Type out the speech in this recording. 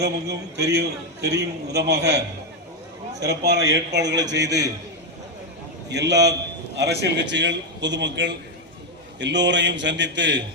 உலகமெங்கும் தெரியும் விதமாக சிறப்பான ஏற்பாடுகளை செய்து எல்லா அரசியல் கட்சிகள், பொதுமக்கள் எல்லோரையும் சந்தித்து.